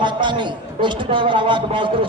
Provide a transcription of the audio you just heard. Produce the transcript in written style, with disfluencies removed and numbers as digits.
మొత్తాన్ని best driver award బహుకరిస్తున్నారు.